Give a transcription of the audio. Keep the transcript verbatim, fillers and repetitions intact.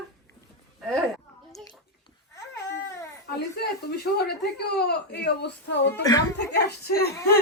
আলিসে, তুমি শহরে থেকেও এই অবস্থা, ও তো গ্রাম থেকে আসছে।